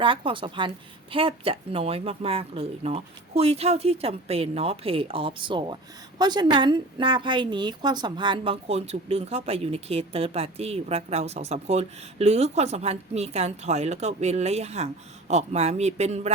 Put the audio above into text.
รักความสัมพันธ์แทบจะน้อยมากๆเลยเนาะคุยเท่าที่จำเป็นเนาะ Page of Swords เพราะฉะนั้นหน้าไพ่นี้ความสัมพันธ์บางคนถูกดึงเข้าไปอยู่ในเคส third party รักเราสองสามคน หรือความสัมพันธ์มีการถอยแล้วก็เว้นระยะห่างออกมามีเป็น